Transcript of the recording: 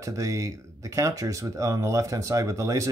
To the counters on the left-hand side with the laser.